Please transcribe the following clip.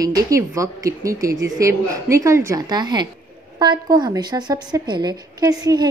कि वक्त कितनी तेज़ी से निकल जाता है। बात को हमेशा सबसे पहले कैसी है।